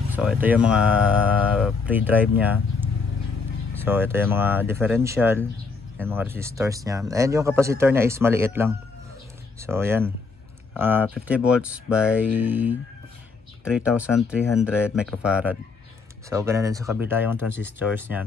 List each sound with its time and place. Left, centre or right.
0.1 s speech: centre
13.9 s speech: centre